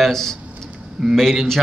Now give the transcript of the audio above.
S, made in China.